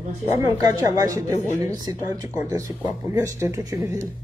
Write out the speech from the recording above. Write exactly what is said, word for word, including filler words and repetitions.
Toi-même, quand tu avais acheté volume, si toi, tu comptais sur quoi pour lui acheter toute une ville?